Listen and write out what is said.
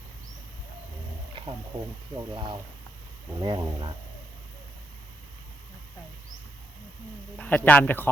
ข้ามโขงเที่ยวลาว มื้อแลงนี่ล่ะ พระอาจารย์ไปขอ